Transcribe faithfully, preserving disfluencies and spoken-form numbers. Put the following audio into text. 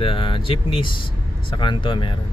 Uh, jeepneys sa kanto meron.